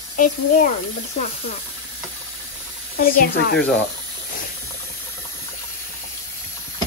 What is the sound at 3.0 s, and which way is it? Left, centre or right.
Speech, left.